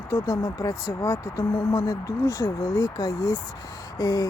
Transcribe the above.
Методами працювати, тому у мене дуже велика є.